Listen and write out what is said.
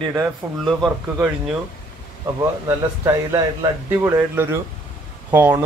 വണ്ടിയുടെ full work കഴിഞ്ഞു. അപ്പോൾ നല്ല സ്റ്റൈലായിട്ടുള്ള അടിപൊളിയായിട്ടുള്ളൊരു ഹോൺ.